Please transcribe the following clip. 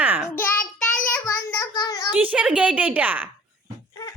Gate তাহলে বন্ধ করো। কিসের গেট এইটা?